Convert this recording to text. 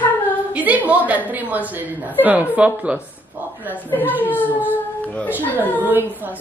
Is it more than 3 months already now? Oh, 4 plus. 4 plus, Jesus. Children growing fast.